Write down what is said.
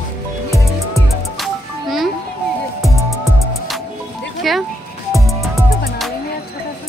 क्या? तो बना लेंगे यार छोटा सा।